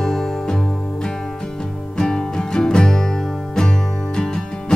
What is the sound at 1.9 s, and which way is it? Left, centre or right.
Music, centre.